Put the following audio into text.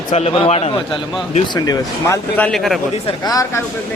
चाललं पण वाढा चाललं मग. दिवसेंदिवस माल तर चालले खराब होत. सरकार काय उपयोग नाही.